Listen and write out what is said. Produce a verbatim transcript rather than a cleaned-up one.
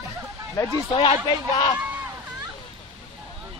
你支水喺邊㗎？